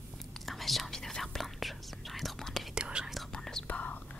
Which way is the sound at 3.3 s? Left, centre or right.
Centre.